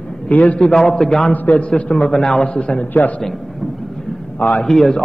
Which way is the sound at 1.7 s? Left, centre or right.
Left.